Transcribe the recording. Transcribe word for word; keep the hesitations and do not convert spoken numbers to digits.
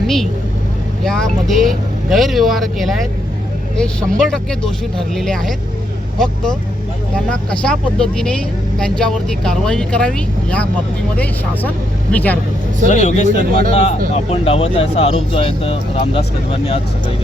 यांनी यामध्ये गैरव्यवहार केला आहे, ते शंभर टक्के दोषी ठरलेले आहेत. फक्त त्यांना कशा पद्धतीने त्यांच्यावरती कारवाई करावी या बाबतीमध्ये शासन विचार करतो. सर, योगेश कदमांना आपण डावत आहे असा आरोप जो आहे तर रामदास कदमांनी आज सकाळी.